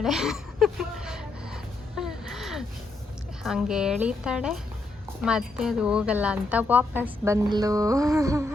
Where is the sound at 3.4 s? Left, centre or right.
Centre.